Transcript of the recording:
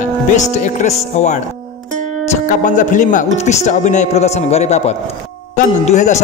Best actress award, छक्का पन्जा फिल्ममा उत्कृष्ट अभिनय प्रदर्शन गरे बापत। सन् 2000।